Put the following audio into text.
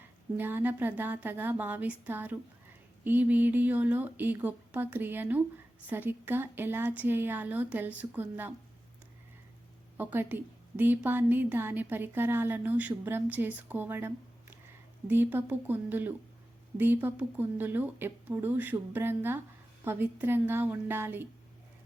జ్ఞానప్రదాతగా భావిస్తారు. ఈ వీడియోలో ఈ గొప్ప క్రియను సరిగ్గా ఎలా చేయాలో తెలుసుకుందాం. 1. దీపాన్ని, దాని పరికరాలను శుభ్రం చేసుకోవడం. దీపపు కుందులు. దీపపు కుందులు ఎప్పుడూ శుభ్రంగా, పవిత్రంగా ఉండాలి.